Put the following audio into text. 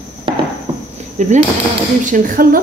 البنات أنا غادي نمشي نخلط.